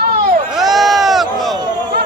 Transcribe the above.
Khou.